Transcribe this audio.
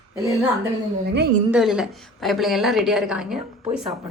வெளியில் அந்த வெளியில் இல்லைங்க, இந்த வெளியில். பயப்பிள்ளைங்க எல்லாம் ரெடியாக இருக்காங்க, போய் சாப்பிடணும்.